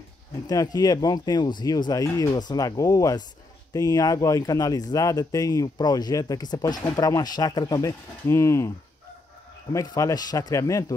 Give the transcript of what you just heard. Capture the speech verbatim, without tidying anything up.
Então aqui é bom que tem os rios aí, as lagoas, tem água encanalizada, tem o projeto aqui, você pode comprar uma chácara também, um, como é que fala, é chacreamento?